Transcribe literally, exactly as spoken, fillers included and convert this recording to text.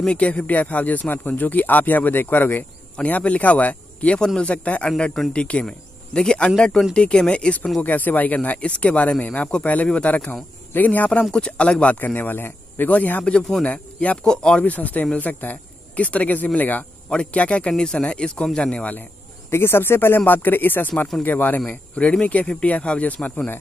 Redmi K fifty i five G smartphone जो कि आप यहाँ पे देख पाओगे और यहाँ पे लिखा हुआ है कि ये फोन मिल सकता है अंडर ट्वेंटी के में। देखिए अंडर ट्वेंटी के में इस फोन को कैसे बाई करना है इसके बारे में मैं आपको पहले भी बता रखा हूँ, लेकिन यहाँ पर हम कुछ अलग बात करने वाले हैं because यहाँ पे जो फोन है ये आपको और भी सस्ते में मिल सकता है। किस तरीके से मिलेगा और क्या क्या कंडीशन है इसको हम जानने वाले हैं। देखिए सबसे पहले हम बात करें इस स्मार्टफोन के बारे में, Redmi K fifty i five G smartphone है।